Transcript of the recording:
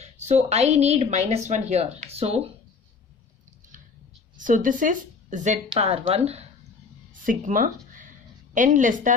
So I need minus 1 here. So this is z power 1 sigma n less than